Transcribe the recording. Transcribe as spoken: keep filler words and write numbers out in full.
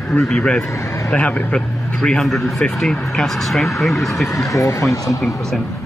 Ruby Red. They have it for three hundred and fifty cask strength. I think it was fifty-four point something percent.